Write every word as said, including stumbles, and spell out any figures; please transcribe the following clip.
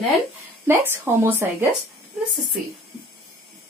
Next, homozygous recessive.